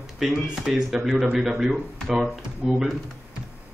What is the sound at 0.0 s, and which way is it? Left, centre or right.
Speech, centre.